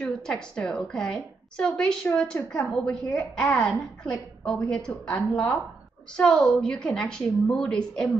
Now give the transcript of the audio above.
Texture, okay? So be sure to come over here and click over here to unlock, so you can actually move this image.